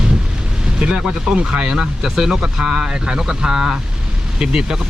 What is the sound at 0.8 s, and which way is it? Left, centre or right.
Speech, right.